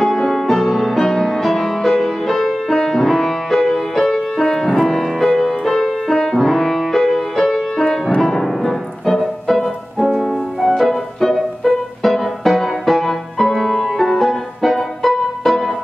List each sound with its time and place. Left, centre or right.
0.2 s music: centre